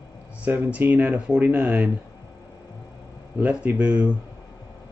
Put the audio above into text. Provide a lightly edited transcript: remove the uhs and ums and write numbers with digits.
17 out of 49. Lefty Boo.